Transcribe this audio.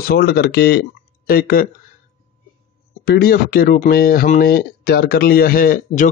Sold करके एक PDF के रूप में हमने तैयार कर लिया है, जो।